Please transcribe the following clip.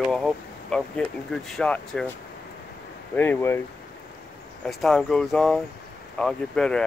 I hope I'm getting good shots here. But anyway, as time goes on, I'll get better.